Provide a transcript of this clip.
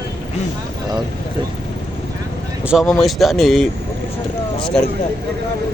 Okay. Usa mo mga isda ni?